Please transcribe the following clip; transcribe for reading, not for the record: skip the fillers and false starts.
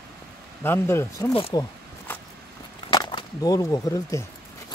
남들 술 먹고 놀고 그럴 때.